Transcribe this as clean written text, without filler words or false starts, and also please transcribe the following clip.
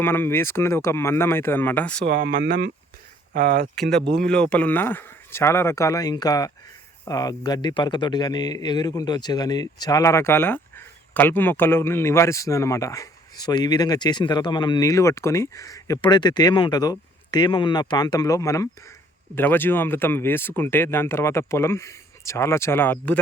మనం వేసుకున్నది ఒక మందం అవుతుంది అనమాట. సో ఆ మందం కింద భూమి లోపల ఉన్న చాలా రకాల ఇంకా గడ్డి పరకతోటి కానీ ఎగురుకుంటూ వచ్చే కానీ చాలా రకాల కలుపు మొక్కలను నివారిస్తుంది అనమాట. సో ఈ విధంగా చేసిన తర్వాత మనం నీళ్లు పట్టుకొని ఎప్పుడైతే తేమ ఉంటుందో తేమ ఉన్న ప్రాంతంలో మనం ద్రవజీవామృతం వేసుకుంటే దాని తర్వాత పొలం చాలా చాలా అద్భుతంగా.